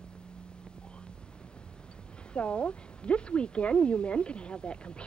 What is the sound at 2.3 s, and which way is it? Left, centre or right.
A woman's voice, left.